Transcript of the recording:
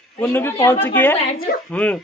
पुन्नू भी पहुंच चुकी है।